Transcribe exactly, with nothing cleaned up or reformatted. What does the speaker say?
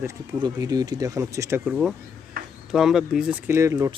আপনাদেরকে পুরো ভিডিওটি দেখানোর চেষ্টা করব। তো আমরা বিজ স্কেলের লোড।